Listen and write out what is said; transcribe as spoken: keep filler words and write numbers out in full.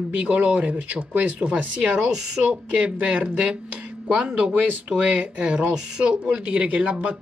Bicolore, perciò questo fa sia rosso che verde. Quando questo è eh, rosso vuol dire che la batteria